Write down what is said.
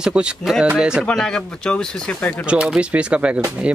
से कुछ ले सकते हैं। बना के 24 पीस के पैकेट, 24 पीस का पैकेट। ये।